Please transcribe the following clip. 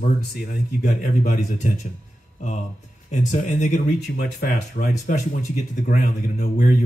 Emergency, and I think you've got everybody's attention. And they're going to reach you much faster, right? Especially once you get to the ground, they're going to know where you